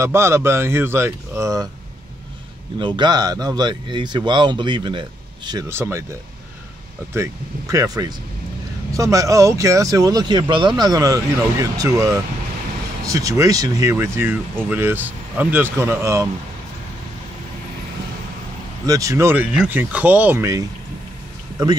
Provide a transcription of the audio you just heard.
Bada bang. He was like, you know, God. And I was like, he said, well, I don't believe in that shit or something like that, I think, paraphrasing. So I'm like, oh, okay. I said, well, look here, brother, I'm not gonna, you know, get into a situation here with you over this. I'm just gonna let you know that you can call me and we